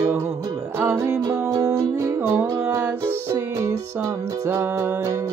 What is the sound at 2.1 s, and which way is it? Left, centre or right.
Music, right.